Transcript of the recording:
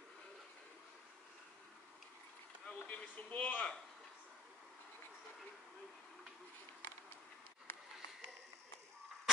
Now will give me some water.